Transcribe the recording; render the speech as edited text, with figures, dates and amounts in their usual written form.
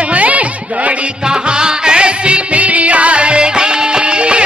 घड़ी कहाँ ऐसी फिर आएगी।